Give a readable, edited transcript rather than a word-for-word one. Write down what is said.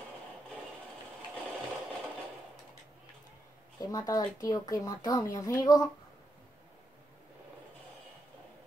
He matado al tío que mató a mi amigo.